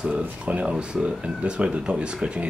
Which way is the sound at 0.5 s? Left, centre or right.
Right.